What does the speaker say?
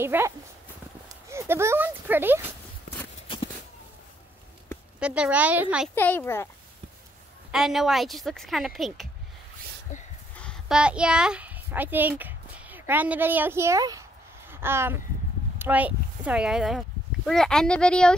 Favorite. The blue one's pretty, but the red is my favorite. I don't know why, it just looks kind of pink. But yeah, I think we're ending the video here. Wait, sorry guys. We're gonna end the video.